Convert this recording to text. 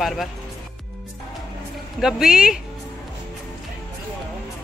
बार बार। Gabbi.